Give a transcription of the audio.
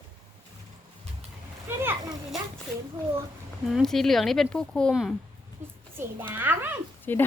แค่เนี้ยอย่างสีดำสีชมพู สีเหลืองนี่เป็นผู้คุม สีดำ สีด